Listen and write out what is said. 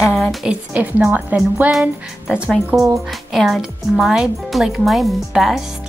And it's if not, then when. That's my goal. And my best